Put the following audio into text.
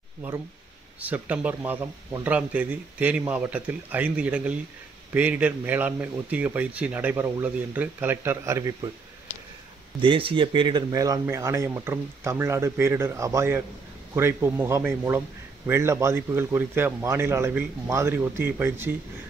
வரும் செப்டம்பர் மாதம் 1ஆம் தேதி தேனி மாவட்டத்தில் 5 இடங்களில் பேரிடர் மேலாண்மை ஒத்திகை பயிற்சி நடைபெற உள்ளது என்று கலெக்டர் அறிவிப்பு. தேசிய பேரிடர் மேலாண்மை ஆணையம் மற்றும் தமிழ்நாடு பேரிடர் அபாய குறைப்பு முகமை மூலம் வெள்ள பாதிப்புகள் குறித்த மாநில அளவில் மாதிரி ஒத்திகை பயிற்சி.